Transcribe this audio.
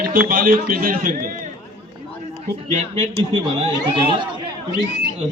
आणि तो बालयुग पेझारी संघ खूप गॅटमॅट दिसतोय मला या ठिकाणी. तुम्ही.